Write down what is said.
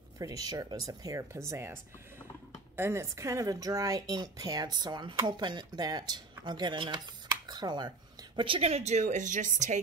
Pretty sure it was a Pear Pizazz. And it's kind of a dry ink pad, so I'm hoping that I'll get enough color. What you're going to do is just take